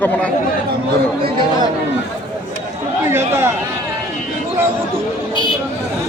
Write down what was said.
কামনা, ধন্যবাদ।